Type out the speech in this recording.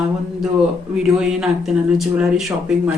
ಒಂದು ವಿಡಿಯೋ ಏನಾಗ್ತದೆ, ನಾನು ಜ್ಯುವೆಲರಿ ಶಾಪಿಂಗ್.